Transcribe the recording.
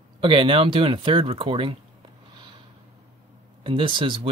Okay, now I'm doing a third recording, and this is